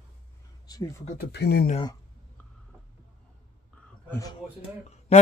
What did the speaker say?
See if I got the pin in now.